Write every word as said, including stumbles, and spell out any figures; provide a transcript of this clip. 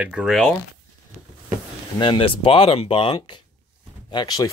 Grill. And then this bottom bunk actually